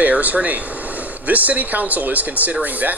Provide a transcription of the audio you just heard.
Bears her name. This city council is considering that.